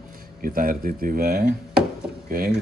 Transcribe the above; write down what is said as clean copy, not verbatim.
Kita RTTY. Oke.